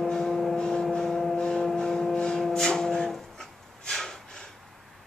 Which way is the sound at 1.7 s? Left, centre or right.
Centre.